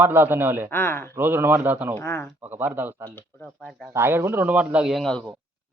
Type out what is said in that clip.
మాటలు తాగుతున్నావులే. రోజు రెండు మాటలు తాగుతున్నావు. ఒక బారు తాగు చాలులే. ఇప్పుడు ఒక పాటు తాగు. తాగాడుకుంటే రెండు మాటలు తాగు, ఏం కాదు పో.